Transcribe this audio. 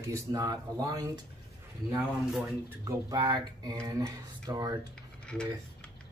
It's not aligned. Now I'm going to go back and start with